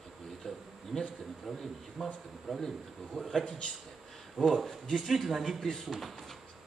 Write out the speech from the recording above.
Такое, это немецкое направление, германское направление, такое готическое. Вот. Действительно, они присутствуют.